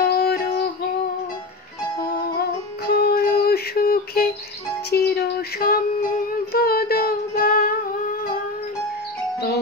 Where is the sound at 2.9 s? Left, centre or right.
Left.